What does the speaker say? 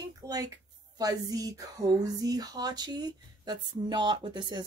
Think like fuzzy, cozy Hotchie. That's not what this is.